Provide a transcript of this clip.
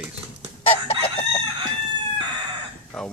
How.